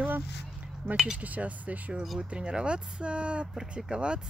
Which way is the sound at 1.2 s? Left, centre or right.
Right.